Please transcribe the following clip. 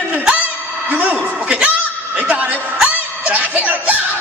You move. Okay. They got it. That's enough.